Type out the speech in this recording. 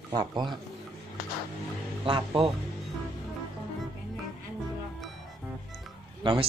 Lapo? Lapo? Nah wis.